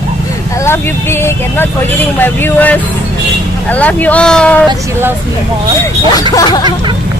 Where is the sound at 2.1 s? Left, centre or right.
Centre.